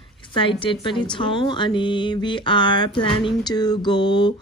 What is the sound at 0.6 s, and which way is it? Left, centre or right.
Speech, centre.